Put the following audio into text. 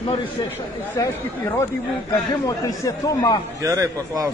Noriu išsiaiškinti įrodymų gavimo teisėtumą. Gerai, paklausiu.